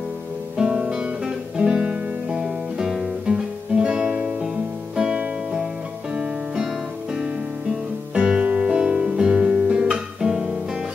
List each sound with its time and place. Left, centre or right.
0.6 s guitar: centre
4.9 s music: centre
8.1 s music: centre